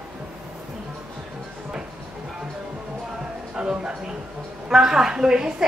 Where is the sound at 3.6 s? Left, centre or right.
Right.